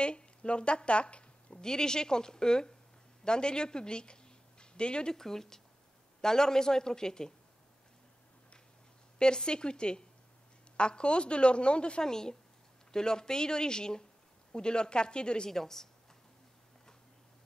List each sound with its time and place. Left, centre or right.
0.0 s a woman's voice: left
1.6 s a woman's voice: left
5.1 s a woman's voice: centre
9.2 s a woman's voice: left
12.0 s a woman's voice: left
15.5 s speech: centre